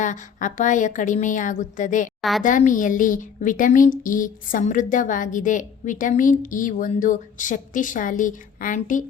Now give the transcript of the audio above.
ಅಪಾಯ ಕಡಿಮೆಯಾಗುತ್ತದೆ. ಬಾದಾಮಿಯಲ್ಲಿ ವಿಟಮಿನ್ ಇ ಸಮೃದ್ಧವಾಗಿದೆ. ವಿಟಮಿನ್ ಇ ಒಂದು ಶಕ್ತಿಶಾಲಿ ಆಂಟಿ.